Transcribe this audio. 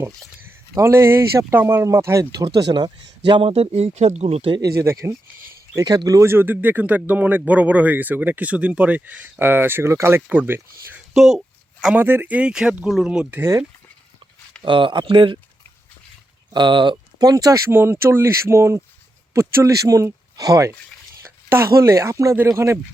তাহলে এই হিসাবটা আমার মাথায় ধরতেছে না যে আমাদের এই ক্ষেতগুলোতে, এই যে দেখেন এই ক্ষেতগুলো ওই যে ওদিক দিয়ে কিন্তু একদম অনেক বড় বড় হয়ে গেছে, ওখানে কিছুদিন পরে সেগুলো কালেক্ট করবে। তো আমাদের এই ক্ষেতগুলোর মধ্যে আপনার 50 মণ, 40 মণ, 45 মণ হয়। তাহলে আপনাদের ওখানে